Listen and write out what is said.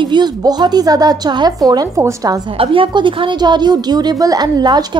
Reviews बहुत ही ज्यादा अच्छा है, 4 and 4 stars है। अभी आपको दिखाने जा रही हूँ durable and large.